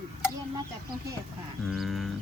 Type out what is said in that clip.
เรียนมาจากกรุงเทพค่ะ อืม